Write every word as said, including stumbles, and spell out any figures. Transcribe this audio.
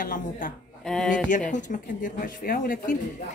La moutarde. آه، ديال الحوت ما كنديروهاش فيها، ولكن.